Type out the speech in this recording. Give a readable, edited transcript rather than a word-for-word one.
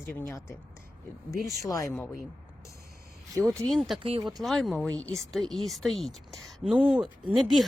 Зрівняти. Більш лаймовий. І от він такий от лаймовий і стоїть. Ну, не біг.